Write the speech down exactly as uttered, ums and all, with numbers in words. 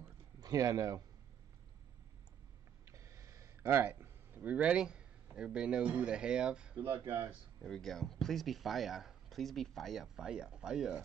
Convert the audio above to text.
Yeah, I know. All right. We ready? Everybody know who they have? Good luck, guys. There we go. Please be fire. Please be fire, fire, fire.